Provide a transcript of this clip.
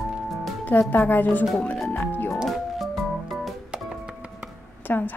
这大概就是我们的奶油，这样。